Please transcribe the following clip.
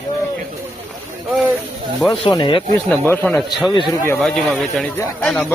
221 ને 226 રૂપિયા બાજુમાં વેચાણી છે. આના.